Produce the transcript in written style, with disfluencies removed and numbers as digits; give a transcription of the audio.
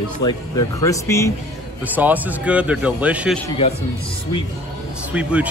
It's like they're crispy, the sauce is good, they're delicious. You got some sweet, sweet blue